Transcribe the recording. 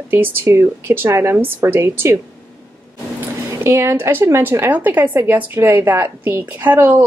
These two kitchen items for day two. And I should mention, I don't think I said yesterday that the kettle